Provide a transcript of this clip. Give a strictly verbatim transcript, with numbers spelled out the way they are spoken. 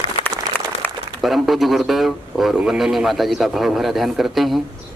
परम पूज्य गुरुदेव और वंदनीय माता जी का भाव भरा ध्यान करते हैं।